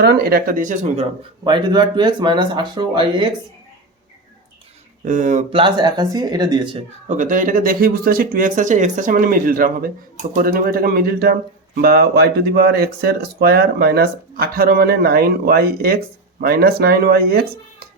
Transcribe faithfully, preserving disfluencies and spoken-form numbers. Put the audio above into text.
এটা একটা দিয়েছে সমীকরণ y to the power two x minus আঠারো Y x plus একাশি এটা দিয়েছে। ওকে, তো এটাকে দেখেই বুঝতে পারছি টু এক্স আছে, এক্স আছে, মানে মিডিল টার্ম হবে। তো করে নেবো এটাকে মিডিল টার্ম বা Y to the পাওয়ার এক্সের স্কোয়ার মাইনাস আঠারো মানে nine y x minus nine y x।